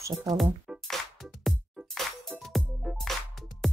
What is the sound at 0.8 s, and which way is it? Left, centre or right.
Music, centre.